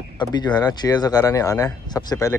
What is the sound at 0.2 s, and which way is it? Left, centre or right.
Speech, centre.